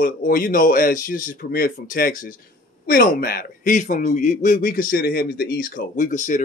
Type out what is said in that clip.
Or you know, as this is Premier from Texas, we don't matter. He's from New York. We consider him as the East Coast. We consider